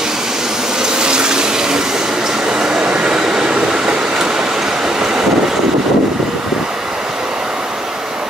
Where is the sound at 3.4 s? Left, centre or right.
Right.